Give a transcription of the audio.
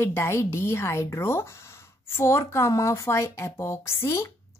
Dihydro 4,5 epoxy.